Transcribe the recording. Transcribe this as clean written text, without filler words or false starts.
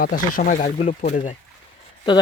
বাতাসের সময় গাছগুলো পড়ে যায়। তো।